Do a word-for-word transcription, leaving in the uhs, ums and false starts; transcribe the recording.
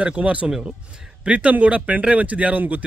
ಕುಮಾರಸ್ವಾಮಿ ಅವರು. ಪ್ರೀತಮ್ ಗೌಡ ಪೆನ್ಡ್ರೈವ್ ಹಂಚಿದ್ ಯಾರೋ ಒಂದು ಗೊತ್ತಿಲ್ಲ.